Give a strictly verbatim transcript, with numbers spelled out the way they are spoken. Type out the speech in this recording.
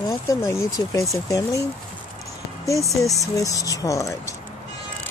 Welcome, my YouTube friends and family. This is Swiss chard.